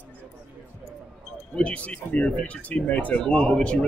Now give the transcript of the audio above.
What did you see from your future teammates at Louisville that you